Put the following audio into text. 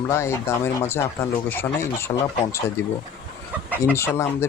আমরা এই দামের মাঝে আপনার লোকেশনে ইনশাল্লাহ পৌঁছায় দিব ইনশাল্লাহ। আমাদের।